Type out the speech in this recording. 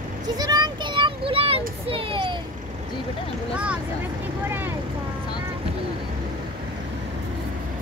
Ci sono anche le ambulanze! Ji beta, ambulance. Ovvio, per sicurezza.